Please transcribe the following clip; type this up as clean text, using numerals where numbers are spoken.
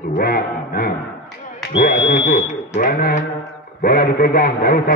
26, 27, 26. Bola dipegang dari.